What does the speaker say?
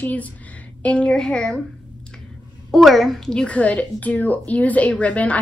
In your hair, or you could use a ribbon. I